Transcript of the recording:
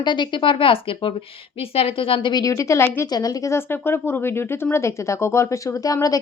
দেখতে পারবে আজকের পর্বে। বিস্তারিত জানতে ভিডিওটিতে লাইক দিয়ে চ্যানেলটিকে সাবস্ক্রাইব করে পুরো ভিডিওটি তোমরা দেখতে থাকো। গল্পের শুরুতে আমরা।